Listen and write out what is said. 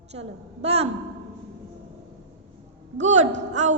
চলো, বাম, good, out.